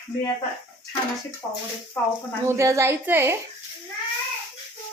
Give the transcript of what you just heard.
मी आता छान असे पाव पण उद्या जायचंय.